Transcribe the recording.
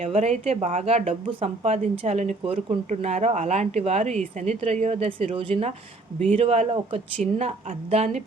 ఎవరైతే బాగా డబ్బు సంపాదించాలని కోరుకుంటున్నారో అలాంటి వారు ఈ శని త్రయోదశి రోజున బీరువాలో ఒక చిన్న అద్దాన్ని.